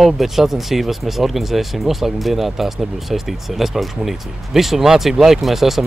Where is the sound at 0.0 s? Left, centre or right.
Centre.